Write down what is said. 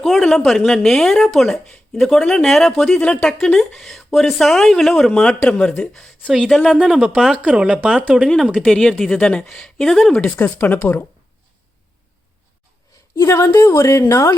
கோடெல்லாம் பாருங்களேன், நேராக போல். இந்த கோடெல்லாம் நேராக போகுது, இதெல்லாம் டக்குன்னு ஒரு சாய்வில் ஒரு மாற்றம் வருது. ஸோ இதெல்லாம் தான் நம்ம பார்க்குறோம்ல, பார்த்த உடனே நமக்கு தெரியறது இது தானே. இதை தான் நம்ம டிஸ்கஸ் பண்ண போகிறோம். இதை வந்து ஒரு 4